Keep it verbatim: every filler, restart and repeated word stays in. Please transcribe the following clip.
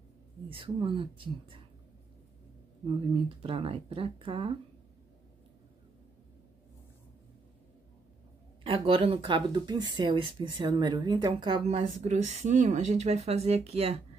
Esfumando a tinta. Movimento pra lá e pra cá. Agora, no cabo do pincel, esse pincel número vinte é um cabo mais grossinho, a gente vai fazer aqui a,